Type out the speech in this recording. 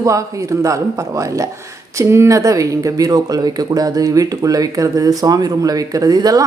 எதுவாக இருந்தாலும் பரவாயில்ல, சின்னதாக வைங்க. பீரோக்குள்ளே வைக்கக்கூடாது, வீட்டுக்குள்ளே வைக்கிறது, சுவாமி ரூமில் வைக்கிறது, இதெல்லாம்.